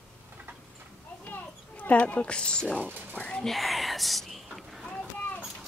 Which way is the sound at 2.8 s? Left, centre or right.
Right.